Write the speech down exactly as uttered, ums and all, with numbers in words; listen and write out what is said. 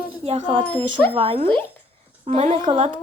Я халат повішу в ванні. У мене халат.